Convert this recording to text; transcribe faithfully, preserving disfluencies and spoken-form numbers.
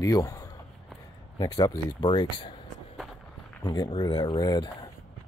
Deal. Next up is these brakes. I'm getting rid of that red.